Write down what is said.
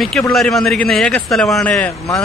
മിക്ക പിള്ളേരും വന്നിരിക്കുന്ന ഏക സ്ഥലമാണ്.